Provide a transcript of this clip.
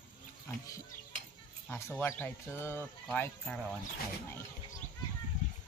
आणि असं वाटायचं काय करावं आणि काय नाही.